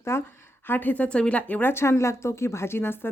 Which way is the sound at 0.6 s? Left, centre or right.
Left.